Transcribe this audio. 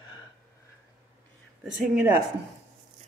Let's hang it up.